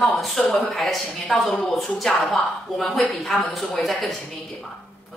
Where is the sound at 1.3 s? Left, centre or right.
Centre.